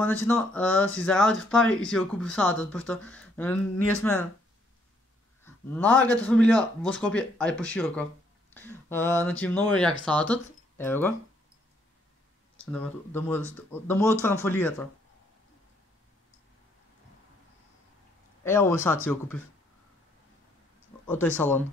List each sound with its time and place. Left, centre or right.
0.0 s speech: centre
5.4 s a sound: centre
6.2 s speech: centre
12.5 s speech: centre
18.4 s speech: centre
21.4 s speech: centre